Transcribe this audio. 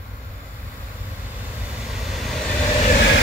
(no speech)